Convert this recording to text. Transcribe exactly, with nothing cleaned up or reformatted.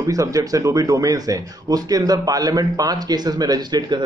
भी सब्जेक्ट्स हैं, जो भी डोमेन्स हैं, उसके अंदर पार्लियामेंट पांच केसेस में लेजिस्लेट कर।